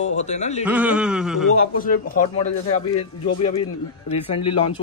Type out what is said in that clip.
होते हैं ना लेडीज में, तो वो आपको सिर्फ हॉट मॉडल जैसे अभी जो भी अभी रिसेंटली लॉन्च।